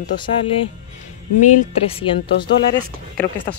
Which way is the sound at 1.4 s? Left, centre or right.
Left.